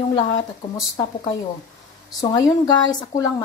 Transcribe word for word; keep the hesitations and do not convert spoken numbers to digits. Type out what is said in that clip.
Lahat at kumusta po kayo? So ngayon guys, ako lang.